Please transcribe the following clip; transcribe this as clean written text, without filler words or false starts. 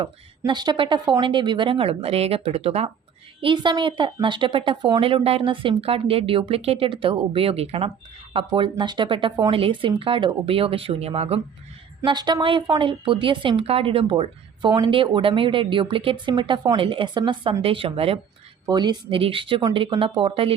നഷ്ടപ്പെട്ട ഫോണിന്റെ വിവരങ്ങളും രേഖപ്പെടുത്തുക. ഈ സമയത്ത് നഷ്ടപ്പെട്ട ഫോണിലുണ്ടായിരുന്ന സിം കാർഡിന്റെ ഡ്യൂപ്ലിക്കേറ്റ് എടുത്ത് ഉപയോഗിക്കണം. അപ്പോൾ നഷ്ടപ്പെട്ട ഫോണിലെ സിം കാർഡ് ഉപയോഗശൂന്യമാകും. നഷ്ടമായ ഫോണിൽ പുതിയ സിം കാർഡ് ഇടുമ്പോൾ ഫോണിന്റെ ഉടമയുടെ ഡ്യൂപ്ലിക്കേറ്റ് സിമ്മിട്ട ഫോണിൽ SMS സന്ദേശം വരും. പോലീസ് നിരീക്ഷിച്ചുകൊണ്ടിരിക്കുന്ന പോർട്ടലിൽ.